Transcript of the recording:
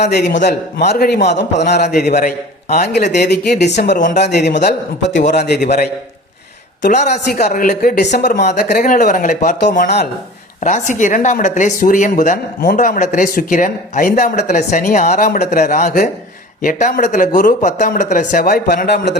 தேதி முதல் மார்கழி மாதம் 16ஆம் தேதி வரை. ஆங்கில தேதிக்கு டிசம்பர் 1ஆம் தேதி முதல் 31ஆம் தேதி வரை. துலா ராசிக்காரர்களுக்கு டிசம்பர் மாத கிரக நிலவரங்களை பார்த்தோமானால் ராசிக்கு 2ஆம் இடத்திலே சூரியன் புதன், 3ஆம் இடத்திலே சுக்கிரன், 5ஆம் இடத்துல சனி, 6ஆம் இடத்துல ராகு, 8ஆம் இடத்துல குரு, 10ஆம் இடத்துல செவ்வாய், 12ஆம் இடத்துல.